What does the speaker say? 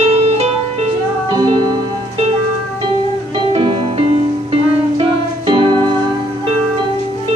I've got joy like a river. I've got joy like a